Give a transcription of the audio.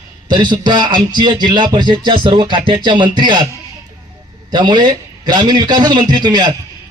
तरी सुद्धा आमची जिल्हा परिषदच्या सर्व खात्याच्या मंत्री आहात, त्यामुळे ग्रामीण विकासच मंत्री तुम्ही आहात.